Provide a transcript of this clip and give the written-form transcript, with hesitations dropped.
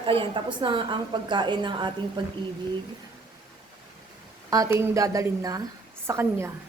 Ayan, tapos na ang pagkain ng ating pag-ibig. Ating dadalhin na sa kanya.